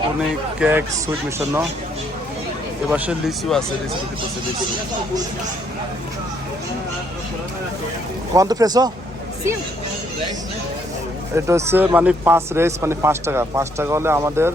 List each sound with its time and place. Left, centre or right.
0.6 s a man's voice: centre
2.9 s speech: centre
8.4 s a man's voice: centre
11.3 s a man's voice: centre